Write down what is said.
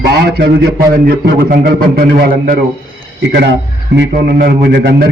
బాగా చదువు చెప్పాలని చెప్పి ఒక సంకల్పంతో వాళ్ళందరూ ఇక్కడ మీతో ఉన్నారు. మీకు అందరికీ.